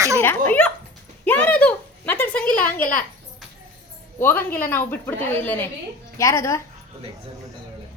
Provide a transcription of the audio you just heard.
ಇದ್ದೀರಾ? ಅಯ್ಯೋ, ಯಾರದು? ಮಾತಾಡ್ಸಂಗಿಲ್ಲ, ಹಂಗೆಲ್ಲ ಹೋಗಂಗಿಲ್ಲ, ನಾವು ಬಿಟ್ಬಿಡ್ತೀವಿ ಇಲ್ಲೇನೆ. ಯಾರದು?